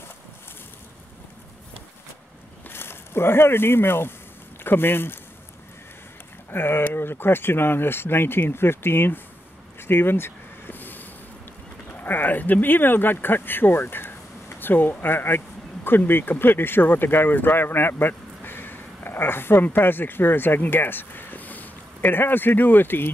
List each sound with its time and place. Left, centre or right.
2.7 s speech: left
6.5 s speech: left
9.8 s a sound: left
12.0 s speech: left